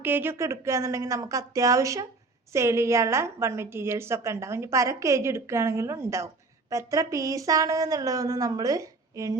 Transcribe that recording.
kg ഒക്കെ എടുക്കുകയാണെന്നുണ്ടെങ്കിൽ നമുക്ക് അത്യാവശ്യം സെയിൽ ചെയ്യാനുള്ള ബൺ മെറ്റീരിയൽസൊക്കെ ഉണ്ടാവും. ഇനി അര kg എടുക്കുകയാണെങ്കിലും ഉണ്ടാവും. അപ്പോൾ എത്ര പീസാണ് എന്നുള്ളതൊന്നും നമ്മൾ എണ്ണി.